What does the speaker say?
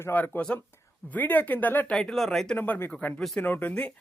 వారి కోసం వీడియో కిందనే టైటిల్లో రైతు నెంబర్ మీకు కనిపిస్తూనే ఉంటుంది.